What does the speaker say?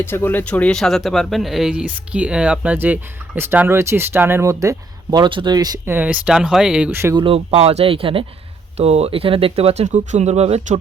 ইচ্ছা করলে ছড়িয়ে সাজাতে পারবেন। এই আপনার যে স্ট্যান্ড রয়েছে, স্ট্যান্ডের মধ্যে বড় ছোট স্ট্যান্ড হয়, সেগুলো পাওয়া যায় এখানে। তো এখানে দেখতে পাচ্ছেন খুব সুন্দরভাবে ছোট।